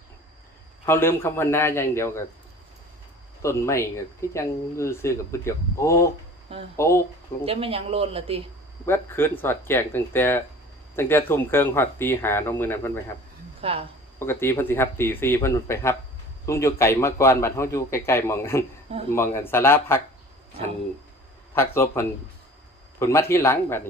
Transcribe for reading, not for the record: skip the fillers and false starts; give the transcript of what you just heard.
เฮาลืมคำภาวนาอย่างเดียวก็ต้นไม้ก็คือจั่งอยู่ซื่อก็บึดเดียวโป๊ก โป๊กลง จะแม่นหยังหล่นล่ะติ เบิดคืนสอดแจ้งตั้งแต่ทุ่มครึ่งฮอดตี 5 เนาะ มื้อนั้นเพิ่นไปรับ ค่ะ ปกติเพิ่นสิรับตี 4 เพิ่นไปรับ ซุมอยู่ไกลมาก่อน บัดเฮาอยู่ใกล้ๆ หม่องอันศาลาพัก อันพักศพเพิ่น เพิ่นมาทีหลังบัดนี